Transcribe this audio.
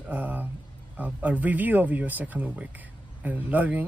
A review of your second week and loving.